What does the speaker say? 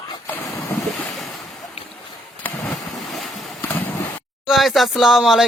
Guys, আসসালামু আলাইকুম।